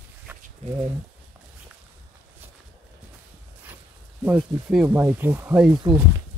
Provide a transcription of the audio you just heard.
Mostly field maple, hazel.